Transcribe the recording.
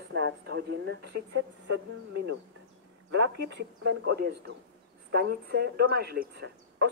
16 hodin 37 minut. Vlak je připraven k odjezdu. Stanice Domažlice.